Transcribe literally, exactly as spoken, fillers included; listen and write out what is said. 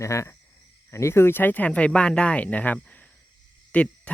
นะฮะ อันนี้คือใช้แทนไฟบ้านได้นะครับ ติด